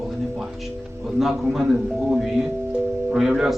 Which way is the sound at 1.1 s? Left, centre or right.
Centre.